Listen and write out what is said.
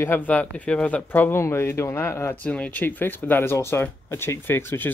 You have that, if you ever have that problem where you're doing that, it's only a cheap fix, but that is also a cheap fix, which is